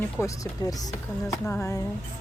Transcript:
Кості персика, не знаю.